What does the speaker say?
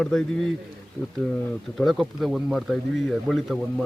ಮಾಡ್ತಾಯಿದ್ದೀವಿ, ತೊಳೆಕೊಪ್ಪದ ಒಂದು ಮಾಡ್ತಾಯಿದ್ದೀವಿ, ಹೆಬ್ಬಳ್ಳಿತ ಒಂದು.